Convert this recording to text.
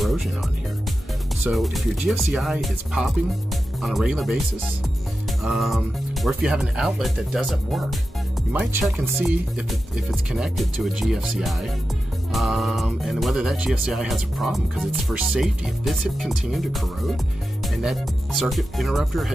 Corrosion on here. So if your GFCI is popping on a regular basis, or if you have an outlet that doesn't work, you might check and see if it's connected to a GFCI, and whether that GFCI has a problem, because it's for safety. If this had continued to corrode and that circuit interrupter had